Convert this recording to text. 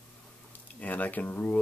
And I can rule